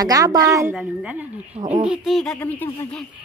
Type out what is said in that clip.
Sagabal. Ganun, ganun. Oo. Hindi, te, gagamitin ko dyan.